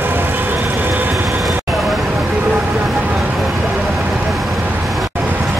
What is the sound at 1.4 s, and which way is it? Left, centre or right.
Vehicle, centre.